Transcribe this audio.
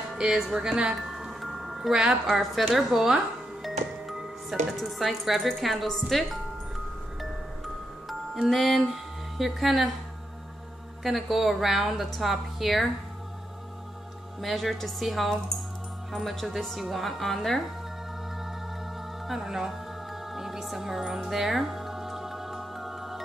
Is we're gonna grab our feather boa, set that to the side, grab your candlestick, and then you're kind of gonna go around the top here, measure to see how much of this you want on there. I don't know, maybe somewhere around there.